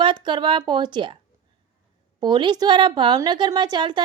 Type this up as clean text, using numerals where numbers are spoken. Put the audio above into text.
કરવા પહોંચ્યા. પોલીસ દ્વારા ભાવનગરમાં ચાલતા.